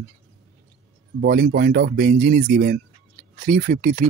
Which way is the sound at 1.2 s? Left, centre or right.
Right.